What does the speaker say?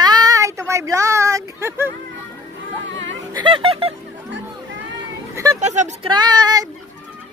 Hi to my vlog! Pa-subscribe!